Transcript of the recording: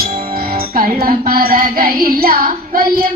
കള്ളം പറകയില്ല വലിയ.